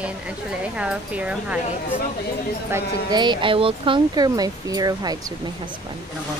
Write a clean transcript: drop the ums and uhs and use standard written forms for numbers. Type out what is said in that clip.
Actually, I have a fear of heights. But today, I will conquer my fear of heights with my husband.